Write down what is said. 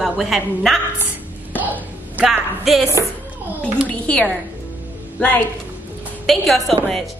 I would have not got this beauty here. Like, thank y'all so much.